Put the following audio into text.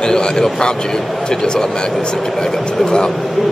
And it'll prompt you to just automatically sync it back up to the cloud.